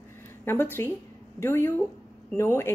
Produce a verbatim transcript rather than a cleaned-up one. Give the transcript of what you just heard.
Number three, do you know